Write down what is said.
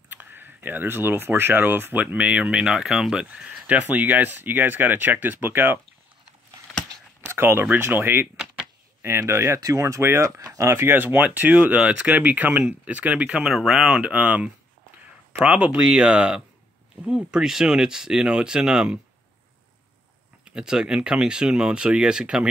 Yeah, there's a little foreshadow of what may or may not come, but definitely you guys got to check this book out. It's called Original Hate. And yeah, Two Horns Way Up. If you guys want to, it's gonna be coming. It's gonna be coming around probably pretty soon. It's, you know, it's in coming soon mode, so you guys can come here.